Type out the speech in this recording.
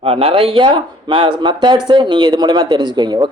நிறையா மெத்தட்ஸு நீங்கள் இது மூலயமா தெரிஞ்சுக்குவீங்க.